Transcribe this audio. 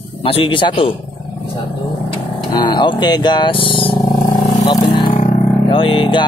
Masuk gigi 1. Nah, oke, gas. Kopinya. Yoi, gas.